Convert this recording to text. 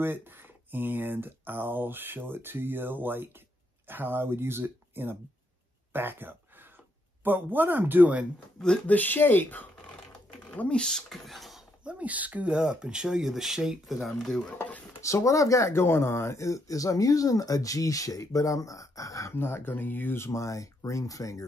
It, and I'll show it to you like how I would use it in a backup. But what I'm doing, the shape, let me scoot up and show you the shape that I'm doing. So what I've got going on is I'm using a G shape, but I'm not going to use my ring finger.